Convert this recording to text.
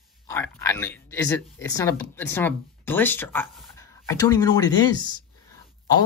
It's not a blister. I don't even know what it is. All